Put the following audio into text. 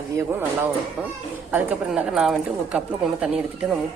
வேகும், நல்லாவும் இருக்கும். அதுக்கப்புறம் என்னக்கா நான் வந்துட்டு ஒரு கப்பில் கொஞ்சம் தண்ணி எடுத்துகிட்டு அந்த